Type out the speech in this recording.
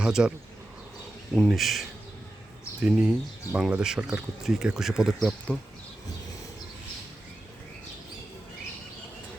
2019। তিনি বাংলাদেশ সরকার কর্তৃক 21শে পদকপ্রাপ্ত।